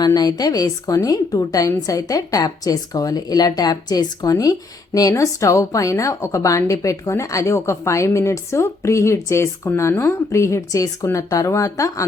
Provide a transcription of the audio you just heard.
అయితే వేసుకొని 2 టైమ్స్ అయితే ట్యాప్ చేసుకోవాలి. ఇలా ట్యాప్ చేసుకొని నేను స్టవ్ పైన ఒక బాండి పెట్టుకొని అది ఒక 5 minutes pre heat చేసుకున్నాను. ప్రీ హీట్ చేసుకున్న తర్వాత